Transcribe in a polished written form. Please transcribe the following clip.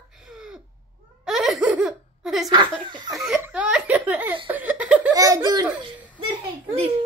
دور دور هيك دور.